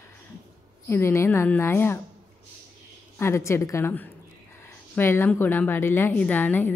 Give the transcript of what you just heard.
ഇതിനെ നന്നായി അരച്ചെടുക്കണം. വെള്ളം കൂടാൻ പാടില്ല. ഇതാണ്.